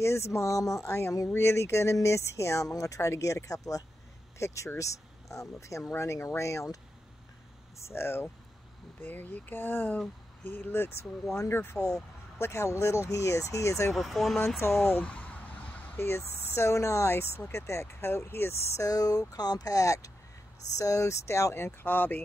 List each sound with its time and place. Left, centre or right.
0.0 s speech: left
1.3 s speech: left
4.4 s speech: left
7.8 s speech: left
9.0 s speech: left
13.9 s speech: centre
14.6 s speech: left
15.0 s a sound: left
16.0 s speech: left
18.8 s speech: left